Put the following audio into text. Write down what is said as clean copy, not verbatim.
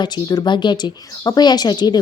दुर्भाग्याचे, अपयशाची.